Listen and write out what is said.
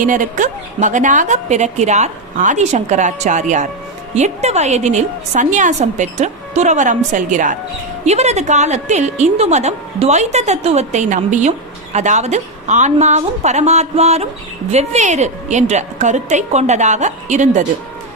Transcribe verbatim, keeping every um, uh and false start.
இனருக்கு மகனாக பிறக்கிறார் ஆதிசங்கராச்சாரியார். எட்டு வயதினில் சந்நியாசம் பெற்று துறவரம் செல்கிறார். இவரது காலத்தில் இந்து மதம் துவைத தத்துவத்தை நம்பியும், அதாவது ஆன்மாவும் பரமாத்மாவும் வெவ்வேறு என்ற கருத்தை கொண்டதாக இருந்தது.